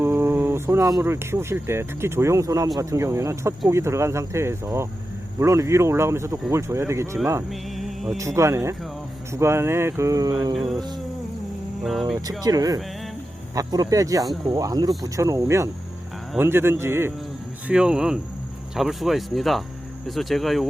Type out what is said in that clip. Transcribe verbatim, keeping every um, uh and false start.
그 소나무를 키우실 때 특히 조형 소나무 같은 경우에는 첫 곡이 들어간 상태에서 물론 위로 올라가면서도 곡을 줘야 되겠지만 어, 주간에 주간에 그 어, 측지를 밖으로 빼지 않고 안으로 붙여 놓으면 언제든지 수형은 잡을 수가 있습니다. 그래서 제가 요